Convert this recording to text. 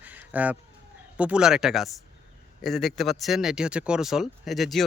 Popular একটা গাছ। এই যে দেখতে পাচ্ছেন, এটি হচ্ছে করসল। এই যে জিও।